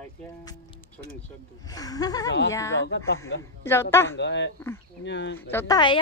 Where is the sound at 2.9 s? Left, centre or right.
Left.